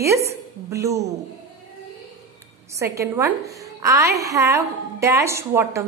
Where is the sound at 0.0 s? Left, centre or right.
Centre.